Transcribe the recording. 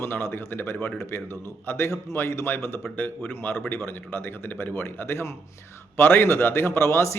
എന്നാണ് അദ്ദേഹത്തിന്റെ പരിപാടിയുടെ പേര് തോന്നുന്നു. അദ്ദേഹവുമായി ഇതുമായി ബന്ധപ്പെട്ട് ഒരു മറുപടി പറഞ്ഞിട്ടുണ്ട് അദ്ദേഹത്തിന്റെ പരിപാടിയിൽ. അദ്ദേഹം പറയുന്നത്, അദ്ദേഹം പ്രവാസി